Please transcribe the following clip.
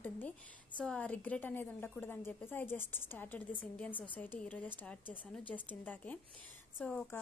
ఉంటుంది. సో ఆ రిగ్రెట్ అనేది ఉండకూడదు అని చెప్పేసి I just started this Indian society. ఈరోజే స్టార్ట్ చేశాను, జస్ట్ ఇందాకే. సో ఒక